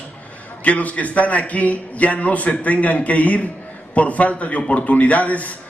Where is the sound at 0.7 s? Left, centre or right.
Left.